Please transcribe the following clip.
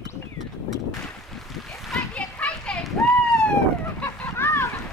This might be a kite day. Woo!